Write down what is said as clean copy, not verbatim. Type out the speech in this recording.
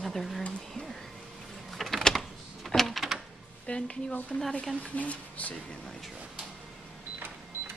Another room here. Oh, Ben, can you open that again for me? Sapien Nitro.